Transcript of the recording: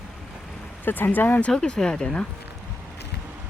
저 잔잔한 저기서 해야 되나?